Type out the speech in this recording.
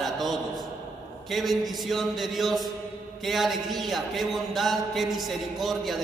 Todos. Qué bendición de Dios, qué alegría, qué bondad, qué misericordia de